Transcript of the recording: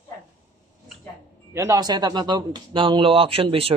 Yan, nakasetup na to ng low action by Sir.